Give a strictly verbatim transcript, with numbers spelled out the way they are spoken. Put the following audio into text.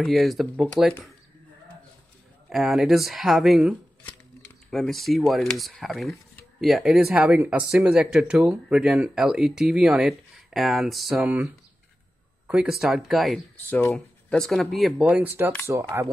Here is the booklet, and it is having, let me see what it is having. Yeah, it is having a SIM ejector tool written L E T V on it and some quick start guide. So that's gonna be a boring stuff, so I won't.